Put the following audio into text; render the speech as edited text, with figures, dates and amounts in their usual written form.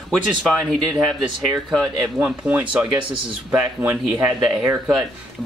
Which is fine. He did have this haircut at one point, so I guess this is back when he had that haircut.